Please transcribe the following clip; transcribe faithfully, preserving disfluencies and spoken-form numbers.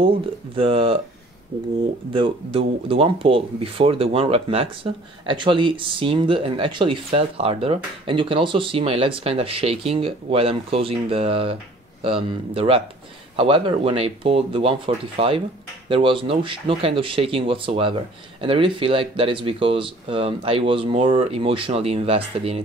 The the, the, the one pull before the one rep max actually seemed and actually felt harder, and you can also see my legs kinda shaking while I'm closing the, um, the rep. However, when I pulled the one forty-five, there was no sh no kind of shaking whatsoever, and I really feel like that is because, um, I was more emotionally invested in it.